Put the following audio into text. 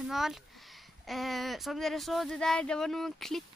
Kanal. Som dere så det der, det var noen klipp.